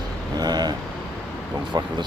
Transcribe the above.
Don't fuck with the